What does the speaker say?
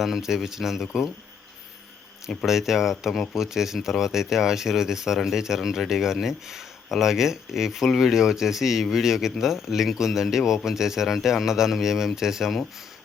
చేపించినందుకు. ఇప్పుడైతే అత్తమ్మ పూజ చేసిన తర్వాత అయితే ఆశీర్వదిస్తారండి చరణ్ రెడ్డి గారిని. అలాగే ఈ ఫుల్ వీడియో వచ్చేసి ఈ వీడియో కింద లింక్ ఉందండి. ఓపెన్ చేశారంటే అన్నదానం ఏమేమి చేశాము,